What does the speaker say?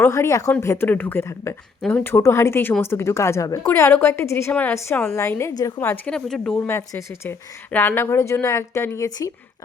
বড় হাঁড়ি এখন ভেতরে ঢুকে থাকবে, এখন ছোটো হাঁড়িতেই সমস্ত কিছু কাজ হবে। করে আরও কয়েকটা জিনিস আমার আসছে অনলাইনে, যেরকম আজকে না প্রচুর ডোর ম্যাটস এসেছে, রান্নাঘরের জন্য একটা নিয়েছি।